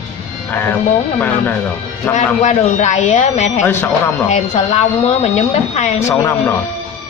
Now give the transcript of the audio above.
À, cũng 4 5 năm. Qua bên này rồi. 5 năm. Qua đường rầy á mẹ thèm. Ấy, 6 năm rồi. Thèm xà lông á mà nhúm bếp than. 6 năm rồi.